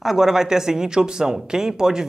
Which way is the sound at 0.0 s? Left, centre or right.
Centre.